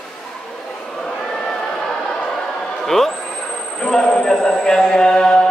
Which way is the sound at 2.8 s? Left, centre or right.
Centre.